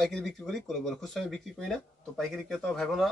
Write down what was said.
পাইকারি বিক্রি করি, কোনো বড় খুচরা বিক্রি করি না। তো পাইকারি ক্রেতা ভাই বোনেরা।